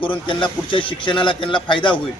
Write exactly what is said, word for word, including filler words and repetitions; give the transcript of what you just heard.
करून त्यांना पुढच्या शिक्षणाला त्यांना फायदा होईल.